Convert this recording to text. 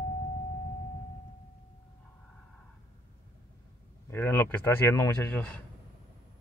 Miren lo que está haciendo, muchachos.